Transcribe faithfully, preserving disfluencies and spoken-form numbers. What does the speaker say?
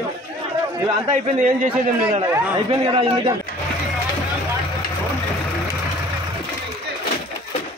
ఇవి అంతా అయిపోయింది, ఏం చేసేది ఏం లేదు, అయిపోయింది కదా. ఎందుకంటే.